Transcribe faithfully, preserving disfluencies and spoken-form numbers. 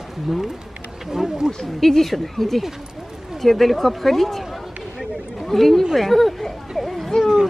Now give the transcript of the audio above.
Ну, Иди сюда, иди. Тебе далеко обходить? Ленивая.